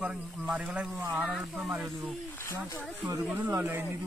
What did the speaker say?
mari félaibo, añáre to mari félaibo. Sor gorí loi loi ni.